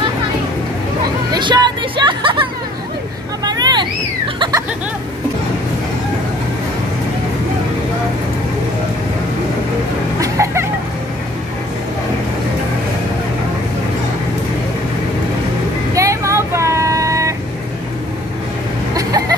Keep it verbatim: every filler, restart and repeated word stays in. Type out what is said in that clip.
Disha, Disha! Amare! Game over!